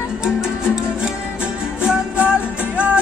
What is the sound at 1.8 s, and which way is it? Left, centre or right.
Music, right.